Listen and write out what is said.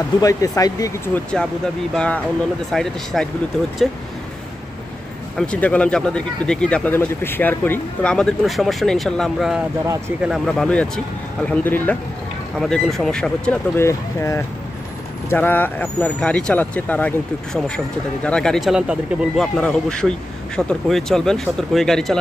দুবাইতে সাইড দিয়ে কিছু হচ্ছে, আবুধাবি বা অন্যান্য যে সাইড আছে সাইডগুলোতে হচ্ছে। আমি চিন্তা করলাম যে আপনাদেরকে একটু দেখিয়ে দিই, আপনাদের মধ্যে একটু শেয়ার করি। তবে আমাদের কোনো সমস্যা নেই ইনশাল্লাহ, আমরা যারা আছি এখানে আমরা ভালোই আছি আলহামদুলিল্লাহ, আমাদের কোনো সমস্যা হচ্ছে না। তবে যারা আপনার গাড়ি চালাচ্ছে তারা কিন্তু একটু সমস্যা হচ্ছে তাদের। যারা গাড়ি চালান তাদেরকে বলবো আপনারা অবশ্যই সতর্ক হয়ে চলবেন, সতর্ক হয়ে গাড়ি চালান।